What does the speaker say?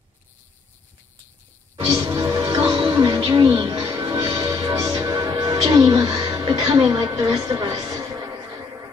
Just go home and dream. Just dream of becoming like the rest of us.